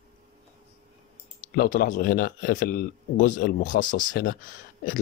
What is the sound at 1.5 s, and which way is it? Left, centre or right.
A man's voice, left.